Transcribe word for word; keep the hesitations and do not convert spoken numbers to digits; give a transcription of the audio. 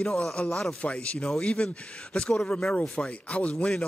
You know, a, a lot of fights, you know, even let's go to Romero fight. I was winning the